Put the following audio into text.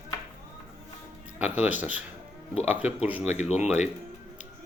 Arkadaşlar, bu Akrep Burcu'ndaki dolunayı